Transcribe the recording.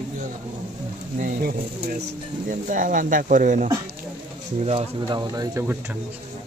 ନାଇଁ, ଯେନ୍ତା ହେବା ହେନ୍ତା କରବେ ନ। ସୁବିଧା ଅସୁବିଧା ବତାଇଛେ ଗୋଟେ।